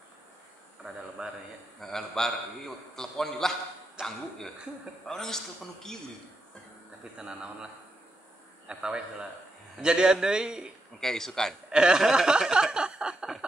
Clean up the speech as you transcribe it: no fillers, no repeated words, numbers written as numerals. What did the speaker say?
Rada lebar ya. Heeh, lebar. Ieu telepon lah, ganggu ya. Orang geus telepon nu kieu ya. Tapi teu nanaon lah. Eta we heula. Jadian deui. Engke isukan.